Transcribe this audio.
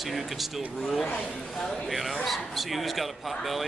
See who can still rule, you know, see who's got a pot belly.